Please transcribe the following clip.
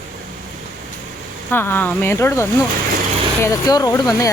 ആ main road വന്നു. ഏതൊക്കെയോ റോഡ് വന്നു.